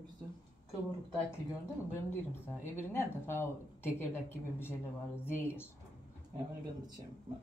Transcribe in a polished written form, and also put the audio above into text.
Güzel. Kabarık tatlı gördün mü? Ben diyorum sana. Öbürü nerede? Ha o tekerlek gibi bir şeyler var. Zehir. Yani ben de içeyim.